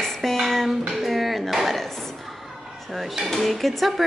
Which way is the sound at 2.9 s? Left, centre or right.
Centre.